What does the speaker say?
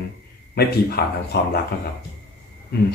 ไม่ผลีผลามทางความรักอะครับ